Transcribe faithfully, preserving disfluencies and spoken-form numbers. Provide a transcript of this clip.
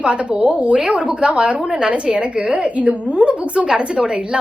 பார்த்தப்போ ஒரே ஒரு புக் தான் வரும்னு நினைச்சேன். எனக்கு இந்த மூணு புக்ஸும் கிடைச்சதோட இல்லாம.